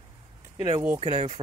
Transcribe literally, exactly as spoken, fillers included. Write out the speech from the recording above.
You know, walking home from